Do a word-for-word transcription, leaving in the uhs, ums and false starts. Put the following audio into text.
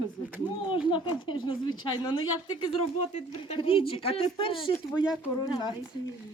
Можна, звісно, звичайно. Ну я ж таки з роботи при такому. Річик, а тепер ще твоя корона.